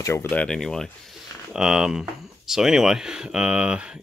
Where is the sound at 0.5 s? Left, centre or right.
Centre.